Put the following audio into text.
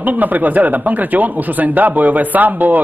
Ну, наприклад, взяти там панкратіон, ушу-саньда, бойове самбо,